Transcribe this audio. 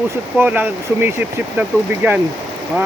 Usot po, sumisip-sip ng tubig yan. Mga